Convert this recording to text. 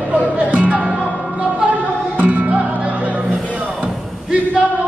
Porque gitano no parió mi madre, gitano.